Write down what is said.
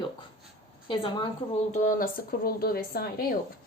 Yok. Ne zaman kuruldu, nasıl kuruldu vesaire yok.